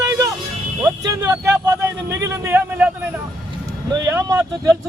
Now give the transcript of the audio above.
15 వచ్చింది ఒకే 15, మిగిలింది ఏమీ లేదు. నేను నువ్వు ఏమాత్రం తెలుసు.